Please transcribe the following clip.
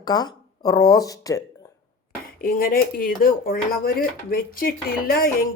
Roast. ഇങ്ങനെ ഇത് ഉള്ളവർ വെച്ചിട്ടില്ല.